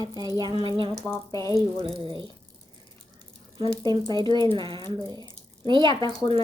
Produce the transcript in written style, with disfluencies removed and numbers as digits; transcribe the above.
แต่มันยังปอแปะอยู่เลย มันเต็มไปด้วยน้ำเลย นี่อย่าไปคน